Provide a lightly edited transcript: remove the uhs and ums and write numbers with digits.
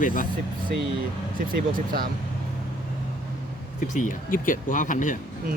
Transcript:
11ปะ 14 14บวก13 14อ่ะ 27 บวก5,000ไม่ใช่เหรอ อืม